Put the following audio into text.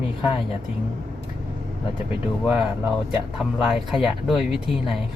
มีค่าอย่าทิ้ง เราจะไปดูว่าเราจะทำลายขยะด้วยวิธีไหน。